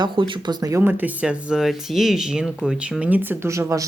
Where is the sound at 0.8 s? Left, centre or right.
Right.